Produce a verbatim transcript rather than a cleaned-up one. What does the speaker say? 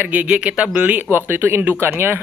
R G G kita beli waktu itu indukannya.